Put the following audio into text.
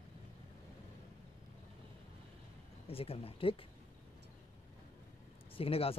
ऐसे करना है, ठीक। सीखने का।